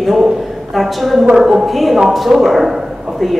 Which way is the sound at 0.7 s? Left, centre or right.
Centre.